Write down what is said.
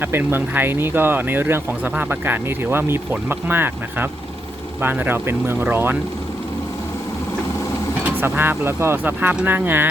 ถ้าเป็นเมืองไทยนี่ก็ในเรื่องของสภาพอากาศนี่ถือว่ามีผลมาก ๆนะครับ บ้านเราเป็นเมืองร้อน สภาพแล้วก็สภาพหน้างาน